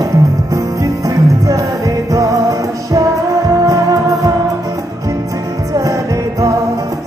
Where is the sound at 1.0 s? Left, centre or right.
Right.